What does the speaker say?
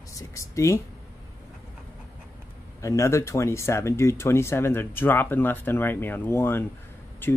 60. Another 27. Dude, 27, they're dropping left and right, man. 1, 2,